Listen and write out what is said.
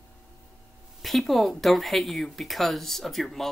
People don't hate you because of your mullet.